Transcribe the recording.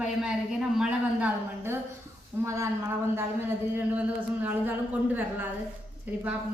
பயமாக இருக்கு. ஏன்னா மழை வந்தாலும் வந்து உண்மைதான், மழை வந்தாலுமே இல்லை திடீர்னு வந்து வருஷம் அழுதாலும் கொண்டு வரலாது. சரி பார்ப்போம்.